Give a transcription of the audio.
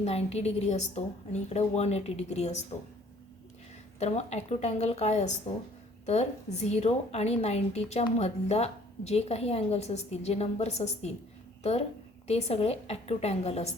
90 degree असतो आणि इकडं 180 डिग्री असतो. तर मग ॲक्यूट अँगल काय असतो? तर 0 आणि 90च्या मधला जे काही अँगल्स असतील, जे नंबर्स असतील, तर ते सगळे ॲक्यूट अँगल असतात.